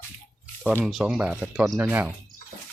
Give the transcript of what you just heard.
ท่อน 2 บาทครับ ท่อนยาวๆ